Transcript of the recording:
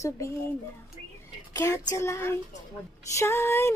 To be now. Get the light, shine.